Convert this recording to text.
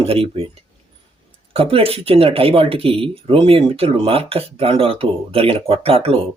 జరిగిపోయింది. కపులెట్స్కి చెందిన టైబాల్ట్కి రోమియో మిత్రుడు మార్కస్ బ్రాండోలతో జరిగిన కొట్లాటలో